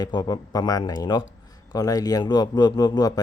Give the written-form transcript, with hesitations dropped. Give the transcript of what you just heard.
พอประมาณไหนเนาะก็ไล่เรียงรวบรวบรวบรวบไป